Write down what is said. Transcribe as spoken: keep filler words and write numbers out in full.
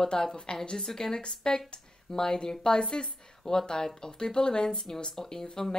What type of energies you can expect, my dear Pisces, what type of people, events, news or information.